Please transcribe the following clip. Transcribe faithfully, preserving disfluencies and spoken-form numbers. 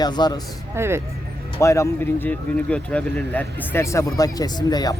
Yazarız. Evet. Bayramın birinci günü götürebilirler. İsterse burada kesim de yap.